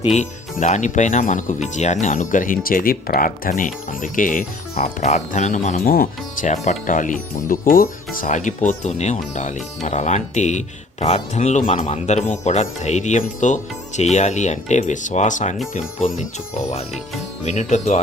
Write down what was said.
దానిపైన మనకు విజయాన్ని అనుగ్రహించేది ప్రార్థనే. అందుకే ఆ ప్రార్థనను మనము చేపట్టాలి, ముందుకు సాగిపోతూనే ఉండాలి. మరి అలాంటి ప్రార్థనలు మనం అందరము కూడా ధైర్యంతో చేయాలి అంటే విశ్వాసాన్ని పెంపొందించుకోవాలి. వినుట ద్వారా.